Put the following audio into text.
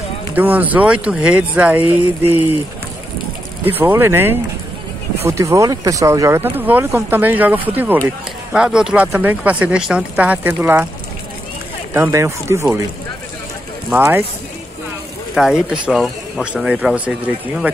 De umas 8 redes aí de vôlei, né? Futevôlei, que o pessoal joga tanto vôlei como também joga futevôlei. Lá do outro lado também, que eu passei na estante, tava tendo lá também o futevôlei. Mas tá aí, pessoal, mostrando aí pra vocês direitinho. Vai.